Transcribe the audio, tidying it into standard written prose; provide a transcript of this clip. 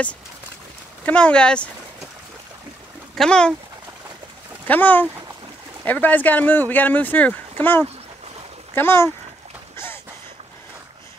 Come on, guys. Come on. Come on. Everybody's got to move. We got to move through. Come on. Come on.